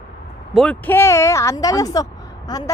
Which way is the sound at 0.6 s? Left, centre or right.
Centre.